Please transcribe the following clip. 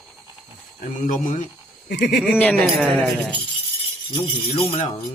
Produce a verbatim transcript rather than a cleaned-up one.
ไอ้มึงดมมือนี่ เนี่ยเนี่ยเนี่ยเนี่ย ลูกหีลุ่มมาแล้ว